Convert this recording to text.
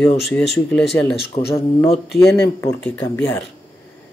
Dios y de su iglesia, las cosas no tienen por qué cambiar.